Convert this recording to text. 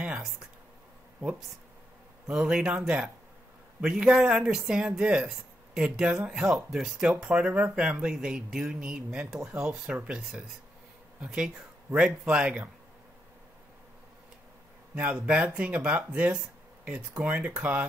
Masks. Whoops. A little late on that. But you got to understand this. It doesn't help. They're still part of our family. They do need mental health services. Okay? Red flag them. Now, the bad thing about this, it's going to cost.